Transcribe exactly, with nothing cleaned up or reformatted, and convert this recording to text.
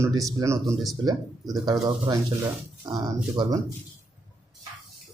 Display, নতুন display. যদি কারো দরকার হয়, ইনশাল্লাহ নিতে পারবেন।